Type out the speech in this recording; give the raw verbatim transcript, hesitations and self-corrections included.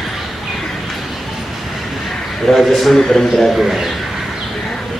र जसवानी परम्पराको बारेमा।